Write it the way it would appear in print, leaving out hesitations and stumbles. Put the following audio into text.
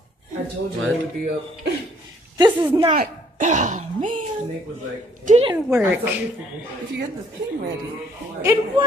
I told you I would be up. This is not. Oh man. Nick was like, Didn't work. If you get the thing ready. It